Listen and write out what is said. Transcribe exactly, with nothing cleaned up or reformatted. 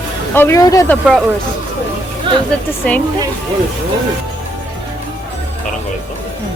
Oh, we ordered the bratwurst. Is it the same thing? 다른 거였어?